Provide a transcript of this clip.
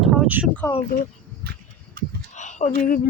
Tarçın kaldı. O biri.